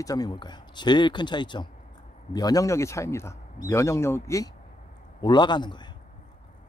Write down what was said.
차이점이 뭘까요? 제일 큰 차이점, 면역력의 차이입니다. 면역력이 올라가는 거예요.